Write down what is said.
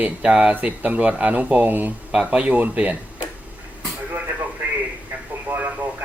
จ่าสิบตำรวจอนุพงศ์ปากพยูนเปลี่ยน ร่วมจะ64จับกลุ่มบลบ.